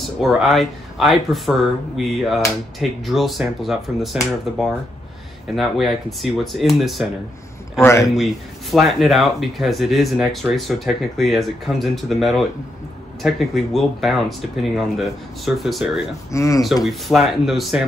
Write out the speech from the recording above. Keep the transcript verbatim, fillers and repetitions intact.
Or I, I prefer we uh, take drill samples out from the center of the bar, and that way I can see what's in the center. And Right. then we flatten it out because it is an X-ray, so technically as it comes into the metal, it technically will bounce depending on the surface area. Mm. So we flatten those samples.